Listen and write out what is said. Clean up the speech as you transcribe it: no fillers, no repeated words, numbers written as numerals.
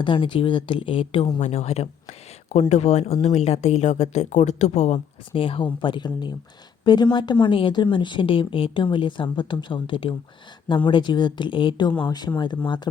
അതാണ് ജീവിതത്തിൽ ഏറ്റവും മനോഹരം. കൊണ്ടുപോകാൻ ഒന്നുമില്ലാത്ത ഈ ലോകത്ത് കൊടുത്തു പോവാം സ്നേഹവും പരിഗണനയും. പെരുമാറ്റമാണ് ഏതൊരു മനുഷ്യന്റെയും ഏറ്റവും വലിയ സമ്പത്തും സൗന്ദര്യവും. നമ്മുടെ ജീവിതത്തിൽ ഏറ്റവും ആവശ്യമായത് മാത്രം.